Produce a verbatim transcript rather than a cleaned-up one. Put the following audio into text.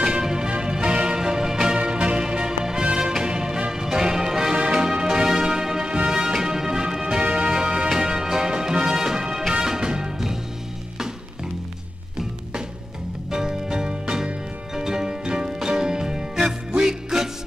If we could.